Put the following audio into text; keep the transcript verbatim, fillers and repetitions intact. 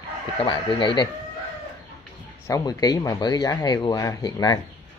Thì các bạn cứ nghĩ đi, sáu mươi ki lô gam mà với cái giá heo hiện nay.